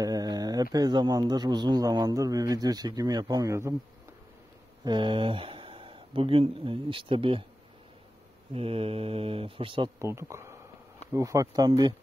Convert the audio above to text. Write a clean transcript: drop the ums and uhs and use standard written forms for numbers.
Epey zamandır, uzun zamandır bir video çekimi yapamıyordum. Bugün işte bir fırsat bulduk. Ufaktan bir